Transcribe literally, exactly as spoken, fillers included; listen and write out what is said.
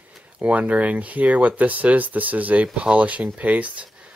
Wondering here what this is, this is a polishing paste.